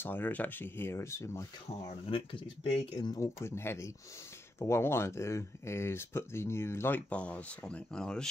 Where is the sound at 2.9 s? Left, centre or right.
Left.